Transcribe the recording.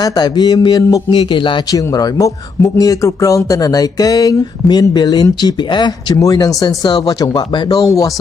តែវាមានមុខងារកីឡាជាង100មុខមុខងារគ្រប់គ្រងទិន្នន័យគេងមាន built-in GPS ជាមួយនឹង sensor វាស់ចង្វាក់បេះដូងវាស់។